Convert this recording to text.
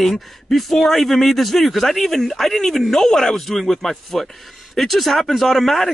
Before I even made this video, because I didn't even know what I was doing with my foot. It just happens automatically.